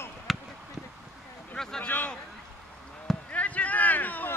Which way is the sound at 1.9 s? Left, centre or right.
Left.